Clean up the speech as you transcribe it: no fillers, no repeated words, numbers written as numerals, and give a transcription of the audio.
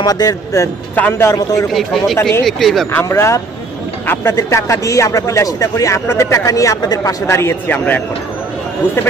আমাদের ত্রাণ দেওয়ার মতো এরকম ক্ষমতা নেই। আমরা আপনাদের টাকা দিয়ে আমরা বিলাসিতা করি, আপনাদের টাকা নিয়ে আপনাদের পাশে দাঁড়িয়েছি আমরা এখন, বুঝতে।